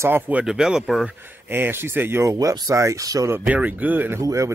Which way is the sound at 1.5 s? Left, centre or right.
Right.